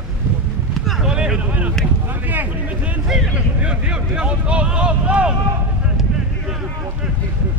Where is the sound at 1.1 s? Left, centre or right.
Centre.